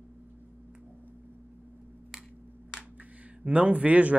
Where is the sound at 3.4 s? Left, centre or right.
Right.